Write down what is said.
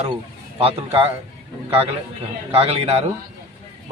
వారు పాత్రలు కాగలిగినారు.